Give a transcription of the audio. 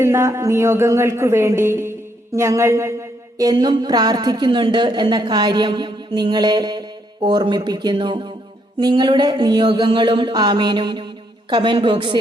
നിയോഗങ്ങൾക്കു വേണ്ടി ഞങ്ങൾ എന്നും പ്രാർത്ഥിക്കുന്നുണ്ട് എന്ന കാര്യം നിങ്ങളെ ഓർമ്മിപ്പിക്കുന്നു. നിങ്ങളുടെ നിയോഗങ്ങളും ആമേനും കമന്റ് ബോക്സിൽ.